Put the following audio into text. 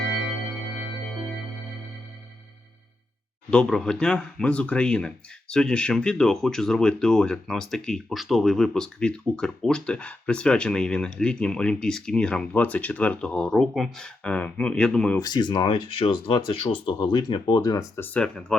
Доброго дня, ми з України. В сьогоднішньому відео хочу зробити огляд на ось такий поштовий випуск від Укрпошти. Присвячений він літнім Олімпійським іграм 2024 року. Ну, я думаю, всі знають, що з 26 липня по 11 серпня.